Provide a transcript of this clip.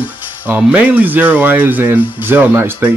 Mainly Zero Irons and Zell Knights.